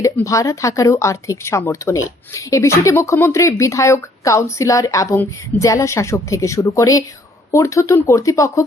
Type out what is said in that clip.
ভাড়া থাকারও আর্থিক সামর্থ্য নেই। এ বিষয়টি মুখ্যমন্ত্রী, বিধায়ক, কাউন্সিলর এবং জেলা শাসক থেকে শুরু করে ঊর্ধ্বতন কর্তৃপক্ষ।